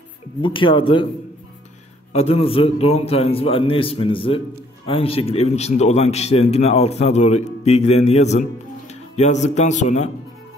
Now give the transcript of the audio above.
Bu kağıdı adınızı, doğum tarihinizi ve anne isminizi, aynı şekilde evin içinde olan kişilerin yine altına doğru bilgilerini yazın. Yazdıktan sonra